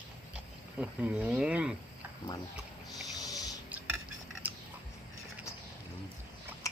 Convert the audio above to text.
อื้อหือ มัน